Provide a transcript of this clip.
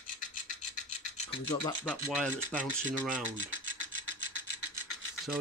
And we've got that wire that's bouncing around. So